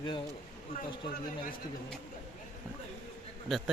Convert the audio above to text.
ওই পাশটা দিয়ে ম্যারেজ ঠিক আছে।